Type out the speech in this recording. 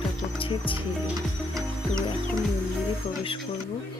করছে ছেলে। তো এখন মন্দিরে প্রবেশ করব।